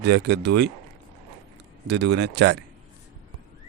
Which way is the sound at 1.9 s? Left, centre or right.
Right.